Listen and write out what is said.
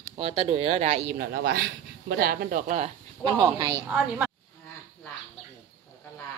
พอตะดุยแล้วดาอิ่มแล้วแล้ววะ บ่ดามันดอกแล้ววะ มันฮ้องไห้ เอานี่มา ล้างบัดนี้ แล้วก็ล้า